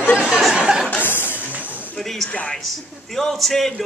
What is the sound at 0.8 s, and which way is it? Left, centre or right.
Chuckle, left.